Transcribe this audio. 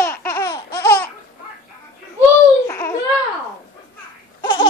Whoa, now!